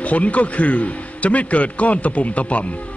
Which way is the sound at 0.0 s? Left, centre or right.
Left.